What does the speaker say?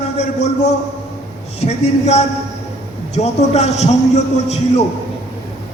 আপনাদের বলবো, সেদিনকার যতটা সংযত ছিল।